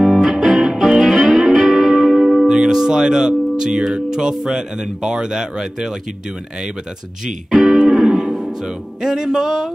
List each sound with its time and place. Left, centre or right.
0.0 s music: centre
4.5 s speech: centre
7.9 s music: centre
8.6 s speech: centre